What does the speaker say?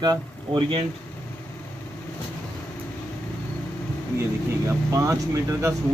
का ओरिएंट, ये देखिएगा 5 मीटर का सूट।